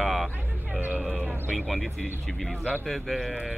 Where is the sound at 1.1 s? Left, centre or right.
Right.